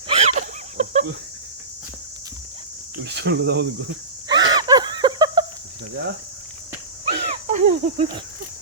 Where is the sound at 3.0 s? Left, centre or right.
Right.